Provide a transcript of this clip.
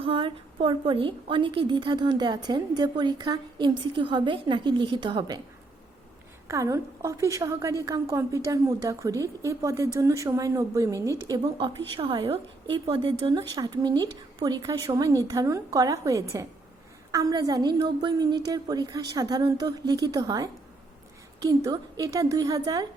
হওয়ার পরপরই অনেকেই দ্বিধাদ্বন্দ্বে আছেন যে পরীক্ষা এমসিকিউ হবে নাকি লিখিত হবে। কারণ অফিস সহকারী কাম কম্পিউটার মুদ্রাক্ষরিক এই পদের জন্য সময় 90 মিনিট এবং অফিস সহায়ক এই পদের জন্য 60 মিনিট পরীক্ষার সময় নির্ধারণ করা হয়েছে। আমরা জানি 90 মিনিটের পরীক্ষা সাধারণত লিখিত হয়, কিন্তু এটা 2000।